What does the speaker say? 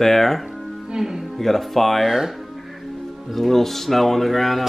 There. We got a fire. There's a little snow on the ground.